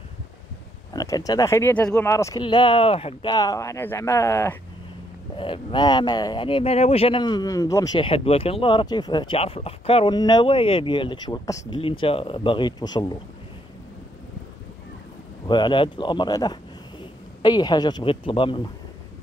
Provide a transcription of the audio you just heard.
أنا كنت داخليا تقول مع راسك لا حكا أنا زعما ما يعني ما ناويش أنا نظلم شي حد، ولكن الله راه تعرف الأفكار والنوايا ديالك والقصد اللي انت باغي توصل له. وعلى هذا الأمر هذا اي حاجة تبغي تطلبها من.